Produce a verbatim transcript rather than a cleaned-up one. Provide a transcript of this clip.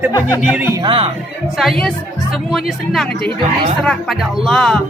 Menyendiri ha. Saya semuanya senang je, hidup ni serah pada Allah.